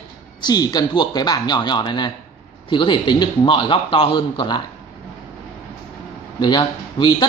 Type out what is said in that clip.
Chỉ cần thuộc cái bảng nhỏ nhỏ này này thì có thể tính được mọi góc to hơn còn lại. Được chưa? Vì tất.